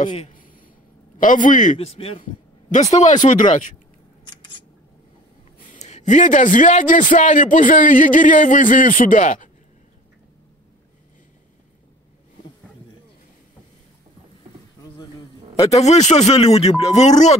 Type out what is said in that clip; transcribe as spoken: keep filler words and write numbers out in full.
А вы? Бессмертный. Доставай свой драч. Витя, звякни Сане, пусть егерей вызовет сюда. Что за люди? Это вы что за люди, бля? Вы урод.